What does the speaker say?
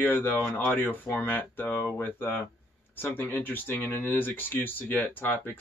Here, though, in audio format, though, with something interesting, and it is an excuse to get topics.